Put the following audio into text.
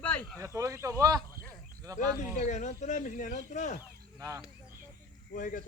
এটা তোলে দিতে হবো। না।